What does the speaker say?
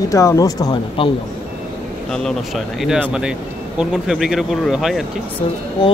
এটা নষ্ট হয় না, টানলেও। টানলেও নষ্ট হয় না। এটা মানে কোন কোন ফেব্রিকের উপর হয় আর কি? স্যার?